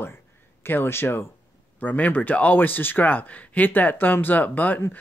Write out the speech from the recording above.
Keller Show. Remember to always subscribe. Hit that thumbs up button.